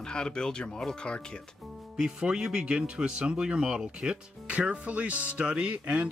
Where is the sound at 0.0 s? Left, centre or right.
Centre.